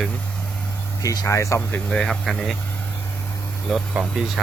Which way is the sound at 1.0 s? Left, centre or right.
Left.